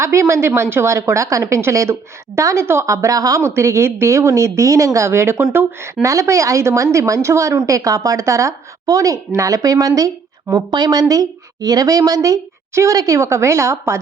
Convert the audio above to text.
50 మంది మంచివారు కూడా కనిపించలేదు. దానితో అబ్రాహాము తిరిగి దేవుని దీనంగా వేడుకుంటూ, 45 మంది మంచివారుంటే కాపాడుతారా? పోని 40 మంది, 30 మంది, 20 మంది, చివరికి ఒకవేళ 10